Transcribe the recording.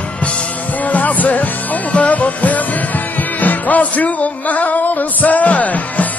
Well, I said, over the desert, across to the mountainside.